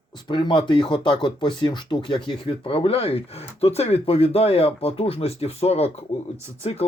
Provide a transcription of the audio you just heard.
Сприймати їх отак от по 7 штук, як їх відправляють, то це відповідає потужності в 40 циклів.